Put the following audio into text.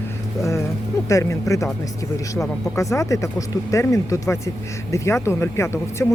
Ну, термін придатності вирішила вам показати. Також тут термін до 29.05. В цьому.